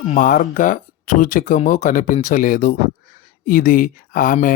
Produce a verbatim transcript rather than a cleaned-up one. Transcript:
మార్గ సూచకమూ కనిపించలేదు. ఇది ఆమె.